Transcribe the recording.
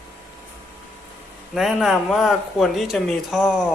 แนะนำว่าควรที่จะมีท่อ